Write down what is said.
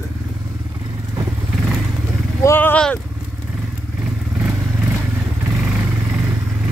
What?